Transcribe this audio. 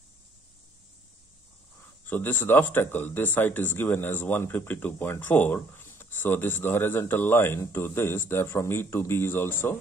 So this is the obstacle. This height is given as 152.4. So this is the horizontal line to this. Therefore, from E to B is also